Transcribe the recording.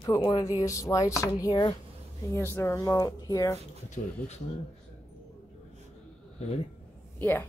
Put one of these lights in here. And here's the remote here. That's what it looks like. You ready? Yeah.